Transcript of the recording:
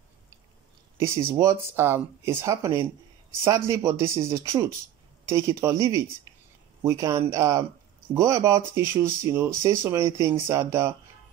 This is what is happening, sadly, but this is the truth. Take it or leave it. We can go about issues, say so many things and